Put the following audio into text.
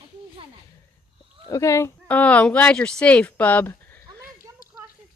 Okay. Oh, I'm glad you're safe, bub.